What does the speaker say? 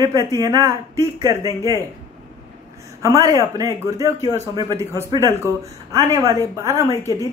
Homeopathy है ना, ठीक कर देंगे। हमारे अपने गुरुदेव cures homeopathic hospital को आने वाले 12 मई के दिन।